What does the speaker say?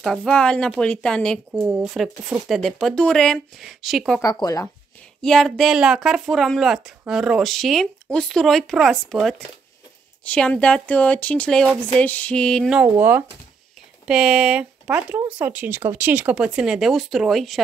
Caval, napolitane cu fructe de pădure și Coca-Cola. Iar de la Carrefour am luat roșii, usturoi proaspăt și am dat 5,89 lei pe 4 sau 5 căpățâne de usturoi și